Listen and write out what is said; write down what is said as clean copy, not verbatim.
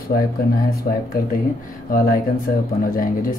Swipe करना है। Swipe करते ही ऑल आइकन से ओपन हो जाएंगे। जिस